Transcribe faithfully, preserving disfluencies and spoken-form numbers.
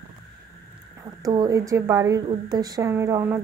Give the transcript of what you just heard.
তো এই যে বাড়ির উদ্দেশ্যে আমি রওনা।